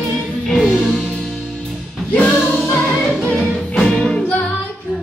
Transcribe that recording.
You make me feel like.